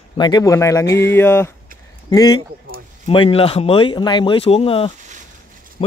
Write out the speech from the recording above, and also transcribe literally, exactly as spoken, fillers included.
Này cái vườn này là nghi uh, nghi mình là mới hôm nay mới xuống uh, mới.